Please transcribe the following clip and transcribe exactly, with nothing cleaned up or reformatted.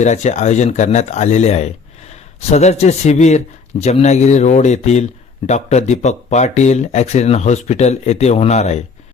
शिबिराचे आयोजन करण्यात आलेले आहे. सदरचे शिबिर जमनागिरी रोड येथील doctor Deepak Patil accident hospital येथे होणार आहे.